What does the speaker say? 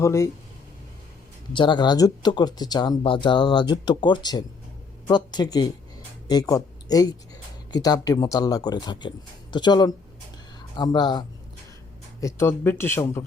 হলেই যারা রাজত্ব করতে চান বা যারা রাজত্ব করছেন প্রত্যেকেই এই কিতাবটি মোতাল্লা করে থাকেন। তো চলুন আমরা এই তদবিরটি সম্পর্কে।